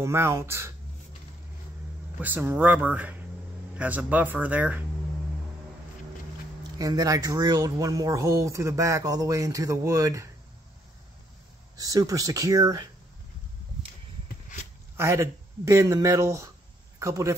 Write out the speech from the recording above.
Mount with some rubber as a buffer there. And then I drilled one more hole through the back all the way into the wood. Super secure. I had to bend the metal a couple different